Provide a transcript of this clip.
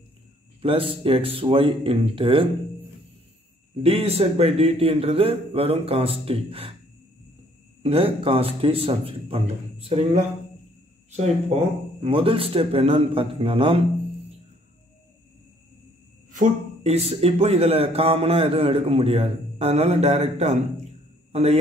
Plus xy into dz by dtன்றது வெறும் cos t. இந்த cos t substitute பண்ணுறோம், சரிங்களா? ஸோ இப்போது முதல் ஸ்டெப் என்னன்னு பார்த்தீங்கன்னா, ஃபுட் is இப்போ இதில் காமனாக எதுவும் எடுக்க முடியாது. அதனால் டைரெக்டாக அந்த